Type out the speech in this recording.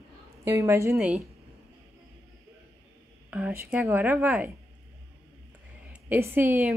Eu imaginei. Acho que agora vai. Esse